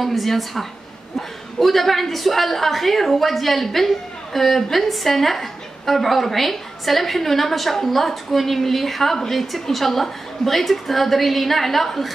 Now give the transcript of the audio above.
مزيان صحاح. ودابا عندي سؤال الأخير هو ديال بن سناء 44. سلام حنونه، ما شاء الله تكوني مليحة، بغيتك ان شاء الله بغيتك تهضري لينا على.